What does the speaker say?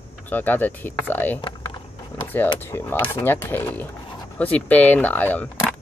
再加隻鐵仔，然之後屯馬線一期，好似 banner 咁。